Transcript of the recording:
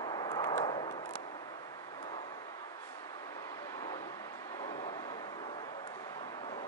(no speech)